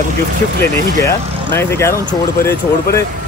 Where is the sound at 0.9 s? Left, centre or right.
Centre.